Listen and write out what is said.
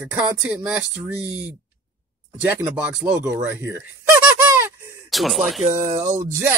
A Content Mastery Jack in the Box logo right here. Looks like old Jack.